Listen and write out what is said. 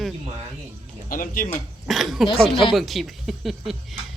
ขี้หมาไงไอ้เหี้ย เอาน้ำจิ้มมา เดี๋ยวชิม เขาเบิ่งคลิป